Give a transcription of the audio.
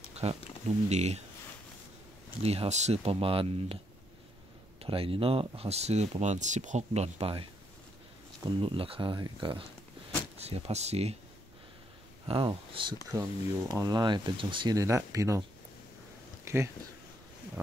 ຄັກ ນຸ້ມດີ. ນີ້ເຮົາຊື້ປະມານເທົ່າໃດນີ້ເນາະ? ເຮົາຊື້ປະມານ 16 ດອນປາຍ. ເພິ່ນຫຼຸດລາຄາໃຫ້ກໍເສຍພາສີ. ອ້າວ ຊື້ເຄື່ອງຢູ່ອອນລາຍເປັນຈັ່ງຊີ້ນີ້ແຫຼະພີ່ນ້ອງ. ໂອເຄ.